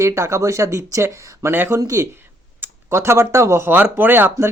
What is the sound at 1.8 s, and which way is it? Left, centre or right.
Speech, right.